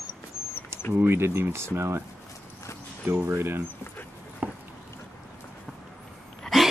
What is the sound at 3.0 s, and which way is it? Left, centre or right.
Speech, right.